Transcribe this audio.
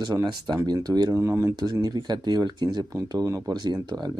Personas también tuvieron un aumento significativo del 15.1% al.